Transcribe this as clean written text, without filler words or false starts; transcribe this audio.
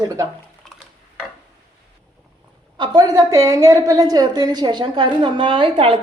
എടുക്കാം. അപ്പോൾ ഇതാ തേങ്ങയരപ്പെല്ലാം ചേർത്തതിന് ശേഷം കറി നന്നായി.